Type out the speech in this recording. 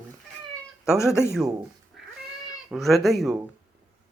Та вже даю. Вже даю.